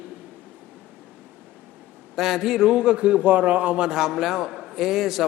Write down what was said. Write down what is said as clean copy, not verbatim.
แต่ที่รู้ก็คือพอเราเอามาทำแล้ว เอ๊ะ